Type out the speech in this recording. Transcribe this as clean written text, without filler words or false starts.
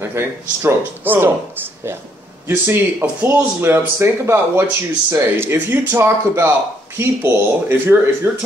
Okay? Strokes. Boom. Strokes. Yeah. You see, a fool's lips, think about what you say. If you talk about people, if you're